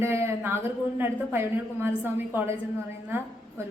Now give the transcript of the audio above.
നാഗർകോവിലിനടുത്ത് പയോണിയർ Kumaraswamy college എന്ന് പറയുന്ന ഒരു